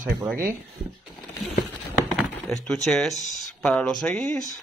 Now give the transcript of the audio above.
Hay por aquí? Estuches para los X.